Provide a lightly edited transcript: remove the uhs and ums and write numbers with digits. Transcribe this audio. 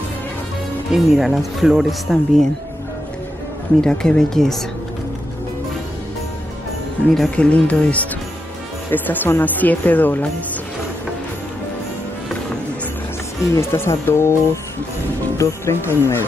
Y mira las flores también. Mira qué belleza. Mira qué lindo esto. Estas son a $7. Y estas a 2.39.